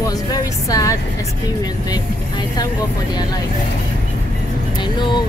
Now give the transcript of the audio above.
Was very sad experience, but I thank God for their life. I know.